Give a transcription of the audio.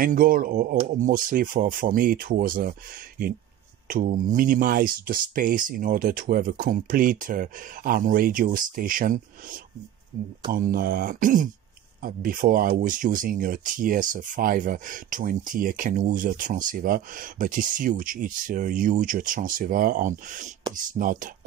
Main goal, or mostly for me, it was to minimize the space in order to have a complete arm radio station. On before I was using a TS520 Kenwood transceiver, but it's huge. It's a huge transceiver, and it's not